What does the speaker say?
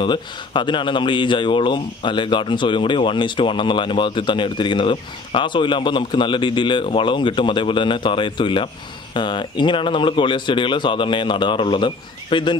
അതിനാണ് നമ്മൾ ഈ ജൈവവളവും അല്ലെങ്കിൽ ഗാർഡൻ സോയിലും കൂടി 1:1 എന്നുള്ള അനുപാതത്തിൽ തന്നെ എടുത്തിരിക്കുന്നത്. ആ സോയിലാകുമ്പോൾ നമുക്ക് നല്ല രീതിയിൽ വളവും കിട്ടും, അതേപോലെ തന്നെ തറയത്തുമില്ല. ഇങ്ങനെയാണ് നമ്മൾ കോളിയസ് ചെടികൾ സാധാരണയായി നടാറുള്ളത്. അപ്പോൾ ഇതിന്റെ